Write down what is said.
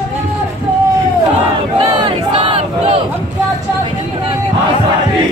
हम क्या चाहते हैं?